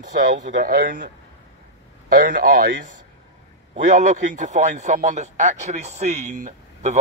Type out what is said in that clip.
Themselves with their own eyes. We are looking to find someone that's actually seen the